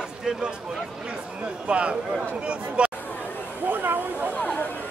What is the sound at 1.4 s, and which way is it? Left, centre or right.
Speech, right.